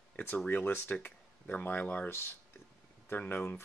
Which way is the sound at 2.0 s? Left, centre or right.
Left.